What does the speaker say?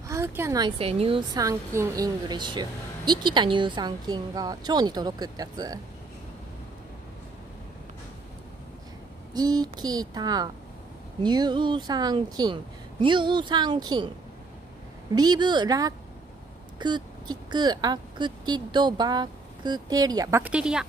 How can I say 乳酸菌 English? 生きた乳酸菌が腸に届くってやつ。生きた乳酸菌、乳酸菌、 Live lactic acid bacteria、bacteria。